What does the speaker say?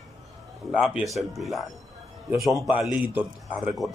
El lápiz es el pilar. Ellos son palitos a recortar.